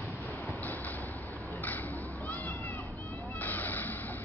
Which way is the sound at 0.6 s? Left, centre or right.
Left.